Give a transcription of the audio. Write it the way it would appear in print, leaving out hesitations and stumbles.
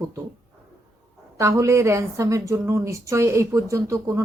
হতো তাহলে র্যানসামের জন্য নিশ্চয়ই এই পর্যন্ত কোনো